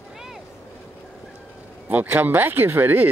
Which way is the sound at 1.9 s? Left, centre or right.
Right.